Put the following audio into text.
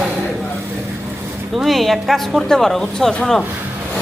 তুমি এক কাজ করতে পারো, বুঝছো? শোনো।